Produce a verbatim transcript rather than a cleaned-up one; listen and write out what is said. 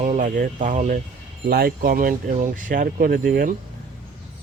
লাগে তাহলে like, comment এবং শেয়ার করে দিবেন।